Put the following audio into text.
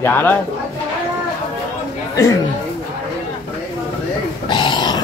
Dạ đó.